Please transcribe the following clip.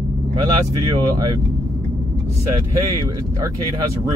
My last video, I said, hey, Arcade has a roof.